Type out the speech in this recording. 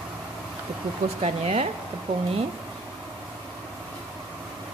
Kita kukuskan ya tepung ni.